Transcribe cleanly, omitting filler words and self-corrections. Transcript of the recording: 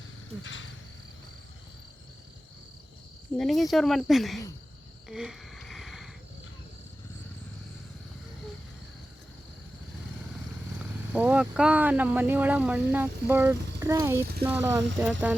ನನಗೆ ಜೋರು ಮಾಡ್ತಾನೆ. ಓ ಅಕ್ಕ, ನಮ್ಮ ಮನೆ ಒಳಗೆ ಮಣ್ಣು ಹಾಕ್ಬಿಟ್ರೆ ಐತ್ ನೋಡು ಅಂತ ಹೇಳ್ತಾನೆ.